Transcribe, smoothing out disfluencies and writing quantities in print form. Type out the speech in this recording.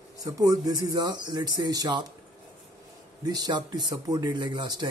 Suppose this is a, let's say, shaft. This shaft is supported like last time.